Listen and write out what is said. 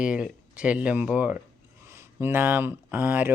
ചെല്ലുമ്പോൾ നാം ആരോ.